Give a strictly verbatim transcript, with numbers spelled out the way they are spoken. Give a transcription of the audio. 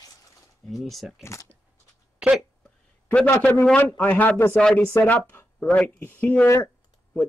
Any second. Okay. Good luck, everyone. I have this already set up right here with